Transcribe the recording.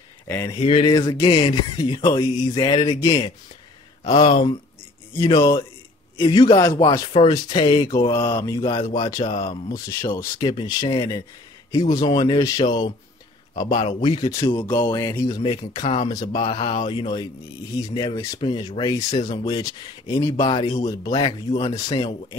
And here it is again. You know, he's at it again. You know, if you guys watch First Take or you guys watch what's the show, Skip and Shannon, he was on their show about a week or two ago, and he was making comments about how, you know, he's never experienced racism, which anybody who is black, if you understand